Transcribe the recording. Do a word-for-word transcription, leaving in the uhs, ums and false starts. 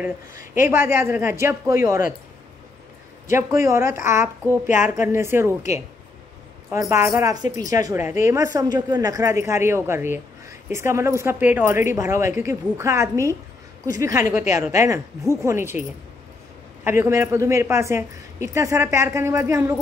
एक बात याद रखना, जब कोई औरत जब कोई औरत आपको प्यार करने से रोके और बार बार आपसे पीछा छुड़ाए, तो ये मत समझो कि वो नखरा दिखा रही है, वो कर रही है। इसका मतलब उसका पेट ऑलरेडी भरा हुआ है, क्योंकि भूखा आदमी कुछ भी खाने को तैयार होता है ना, भूख होनी चाहिए। अब देखो, मेरा प्रदू मेरे पास है, इतना सारा प्यार करने के बाद भी हम लोग।